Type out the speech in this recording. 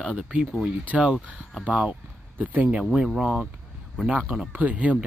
Other people and you tell about the thing that went wrong, we're not going to put him